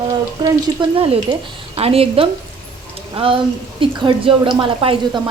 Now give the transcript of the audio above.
Crunchy पण झाले होते आणि एकदम तिखट जेवढं मला पाहिजे होतं.